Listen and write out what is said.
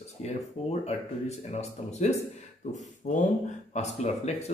Here four arteries anastomosis to form vascular plexus.